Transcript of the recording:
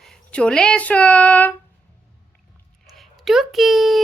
চলে এসো টুকি।